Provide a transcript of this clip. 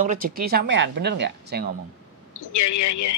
Rezeki sampean, bener nggak saya ngomong? Iya.